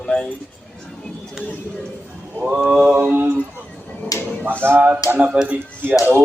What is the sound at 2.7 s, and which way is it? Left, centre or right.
Mantra, right.